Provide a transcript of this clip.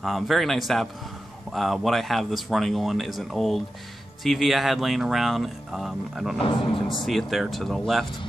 Very nice app. What I have this running on is an old TV I had laying around. I don't know if you can see it there to the left.